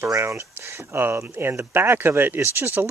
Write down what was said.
Around, and the back of it is just a